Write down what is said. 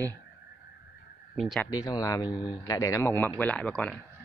Mình chặt đi xong là mình lại để nó mọc mầm quay lại bà con ạ.